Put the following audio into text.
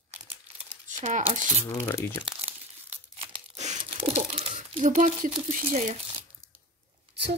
Trzeba aż... Dobra, idzie. O, zobaczcie, co tu się dzieje. Co?